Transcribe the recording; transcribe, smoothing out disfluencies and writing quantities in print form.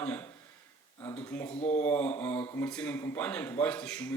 Допомогло комерційним компаніям побачити, що ми.